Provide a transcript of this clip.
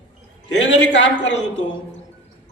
ते जरी काम करत होतो.